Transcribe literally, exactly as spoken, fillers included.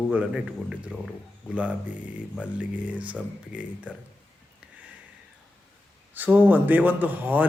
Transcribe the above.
ಹೂಗಳನ್ನು ಇಟ್ಕೊಂಡಿದ್ರು ಅವರು, ಗುಲಾಬಿ, ಮಲ್ಲಿಗೆ, ಸಂಪಿಗೆ ಈ ಥರ. ಸೊ ಒಂದೇ ಒಂದು ಹಾಲ್.